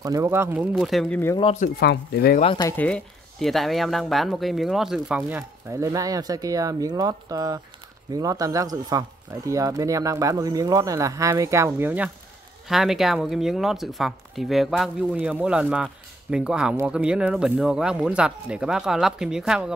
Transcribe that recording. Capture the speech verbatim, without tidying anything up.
Còn nếu các bác muốn mua thêm cái miếng lót dự phòng để về các bác thay thế thì tại em đang bán một cái miếng lót dự phòng nha. Đấy, lên mã em sẽ cái uh, miếng lót uh, miếng lót tam giác dự phòng. Đấy thì uh, bên em đang bán một cái miếng lót này là hai mươi k một miếng nhá. hai mươi k một cái miếng lót dự phòng. Thì về các bác ví dụ như mỗi lần mà mình có hỏng một cái miếng này nó bẩn rồi, các bác muốn giặt để các bác lắp cái miếng khác.